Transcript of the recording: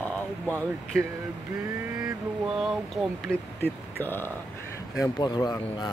Mang Kevin, wow, complete ka. Ayan po ang